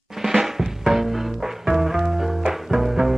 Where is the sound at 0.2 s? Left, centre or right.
Centre.